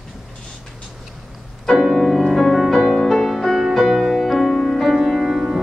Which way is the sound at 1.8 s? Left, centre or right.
Centre.